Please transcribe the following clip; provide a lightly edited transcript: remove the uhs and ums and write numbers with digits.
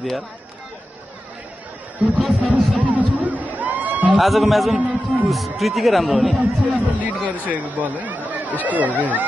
यार। आजको म्याच पनि प्रीतिकै राम्रो हो नि। लिड गरिसकेको बल है। यस्तो हो कि।